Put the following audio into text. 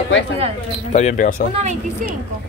Está bien pegajoso. 1.25.